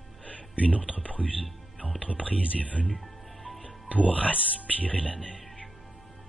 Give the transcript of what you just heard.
Une entreprise est venue pour aspirer la neige.